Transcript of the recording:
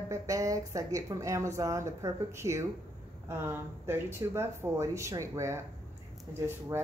Bags I get from Amazon, the PurpleQ, 32 by 40 shrink wrap, and just wrap.